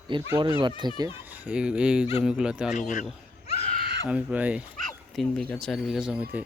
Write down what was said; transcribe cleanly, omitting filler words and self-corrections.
এর পরের বার থেকে এই জমিগুলোতে আলু করব। আমি প্রায় 3 বিঘা 4 বিঘা জমিতে।